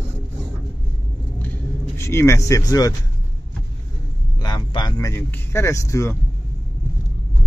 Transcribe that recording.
És íme szép zöld lámpán megyünk keresztül.